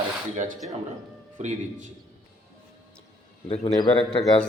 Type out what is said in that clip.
আরেকটি গাছকে আমরা ফ্রি দিচ্ছি। দেখুন, এবার একটা গাছ।